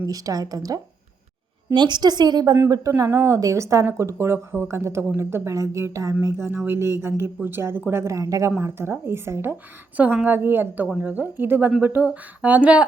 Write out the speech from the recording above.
ನಿಮ್ಗೆ ಇಷ್ಟ ಆಯ್ತಂದ್ರೆ. ನೆಕ್ಸ್ಟ್ ಸೀರೆ ಬಂದುಬಿಟ್ಟು ನಾನು ದೇವಸ್ಥಾನಕ್ಕೆ ಉಟ್ಕೊಳ್ಳೋಕೆ ಹೋಗಕ್ಕಂತ ತೊಗೊಂಡಿದ್ದು. ಬೆಳಗ್ಗೆ ಟೈಮಿಗೆ ನಾವು ಇಲ್ಲಿ ಗಂಗೆ ಪೂಜೆ ಅದು ಕೂಡ ಗ್ರ್ಯಾಂಡಾಗ ಮಾಡ್ತಾರೆ ಈ ಸೈಡ್. ಸೊ ಹಾಗಾಗಿ ಅದು ತೊಗೊಂಡಿರೋದು. ಇದು ಬಂದುಬಿಟ್ಟು ಅಂದ್ರೆ.